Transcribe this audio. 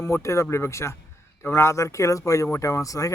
मोठे आहेत आपल्यापेक्षा, त्यामुळे आदर केलाच पाहिजे मोठ्या माणसाचा, आहे का?